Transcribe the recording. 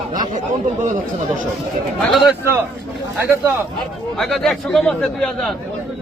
Control করা যাচ্ছে না দর্শক। 100 কম আছে 2000।